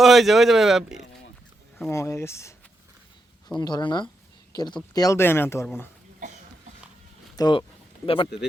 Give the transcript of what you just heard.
ওই যে হয়ে গেছে, ফোন ধরে না, কে তো তেল দিয়ে আমি আনতে পারবো না। তো ব্যাপার।